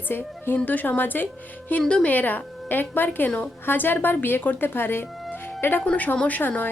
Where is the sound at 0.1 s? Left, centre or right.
Left.